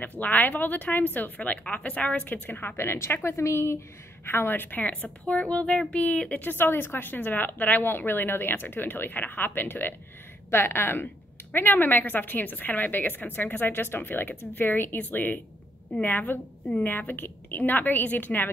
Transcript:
Of live all the time. So for like office hours, kids can hop in and check with me. How much parent support will there be? It's just all these questions about that I won't really know the answer to until we kind of hop into it. But right now my Microsoft Teams is kind of my biggest concern because I just don't feel like it's very easily not very easy to navigate.